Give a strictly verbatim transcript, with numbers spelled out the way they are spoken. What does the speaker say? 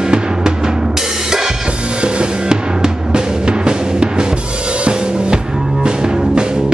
(no speech)